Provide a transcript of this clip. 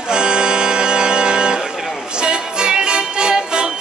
Všetci lidé.